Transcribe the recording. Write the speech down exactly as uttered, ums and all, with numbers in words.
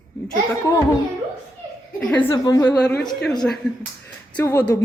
Нічого такого. Ельза помила ручки вже. Цю воду.